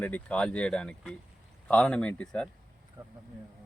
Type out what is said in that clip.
Reddy call చేయడానికి కారణం ఏంటి సార్?